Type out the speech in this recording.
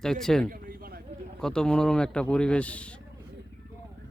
দেখছেন কত মনোরম একটা পরিবেশ।